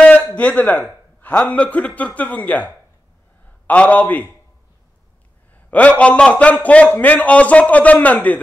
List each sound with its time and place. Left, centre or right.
0.0 s a sound: centre
1.5 s a man's voice: centre
5.5 s a man's voice: centre